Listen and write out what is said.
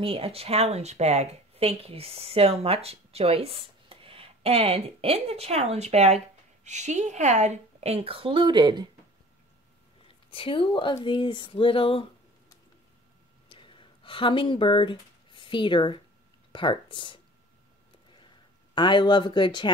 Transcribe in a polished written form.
Me a challenge bag. Thank you so much, Joyce. And in the challenge bag, she had included two of these little hummingbird feeder parts. I love a good challenge.